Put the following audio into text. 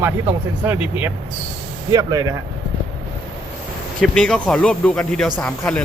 มาที่ตรงเซ็นเซอร์ DPF เพียบเลยนะฮะ คลิปนี้ก็ขอรวบดูกันทีเดียว 3 คันเลย